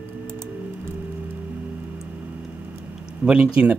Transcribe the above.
Валентина.